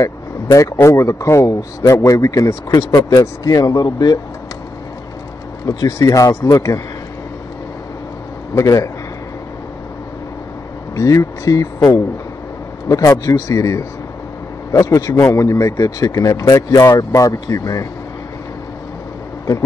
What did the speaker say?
Back over the coals. That way we can just crisp up that skin a little bit. Let you see how it's looking. Look at that. Beautiful. Look how juicy it is. That's what you want when you make that chicken, that backyard barbecue, man. I think